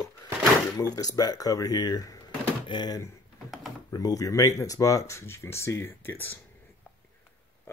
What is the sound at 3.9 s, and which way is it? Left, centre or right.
Speech, left.